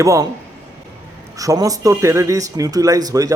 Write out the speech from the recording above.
এবং সমস্ত terrorist neutralise হয়ে।